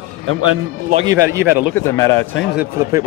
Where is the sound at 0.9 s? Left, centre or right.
Centre.